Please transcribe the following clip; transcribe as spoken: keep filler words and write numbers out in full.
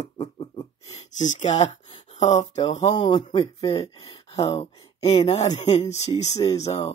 Just got off the horn with it. Oh, and I didn't. She says, oh.